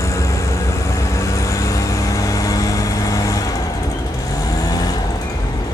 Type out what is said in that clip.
(no speech)